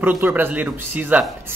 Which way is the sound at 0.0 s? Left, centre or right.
Right.